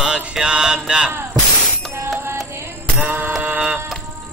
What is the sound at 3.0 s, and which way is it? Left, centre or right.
Mantra, right.